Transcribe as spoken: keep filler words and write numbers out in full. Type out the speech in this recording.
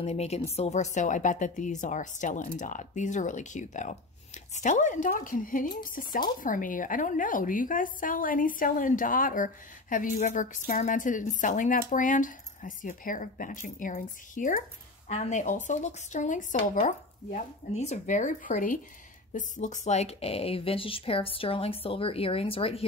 They make it in silver, so I bet that these are Stella and Dot. These are really cute though. Stella and Dot continues to sell for me. I don't know. Do you guys sell any Stella and Dot, or have you ever experimented in selling that brand? I see a pair of matching earrings here, and they also look sterling silver. Yep, and these are very pretty. This looks like a vintage pair of sterling silver earrings right here.